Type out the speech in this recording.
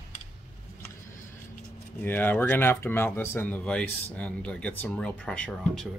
Yeah, we're gonna have to mount this in the vise and get some real pressure onto it.